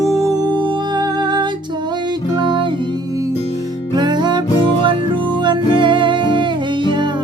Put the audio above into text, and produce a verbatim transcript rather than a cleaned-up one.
หัวใจใกล้ แปรปรวนรวนเร ย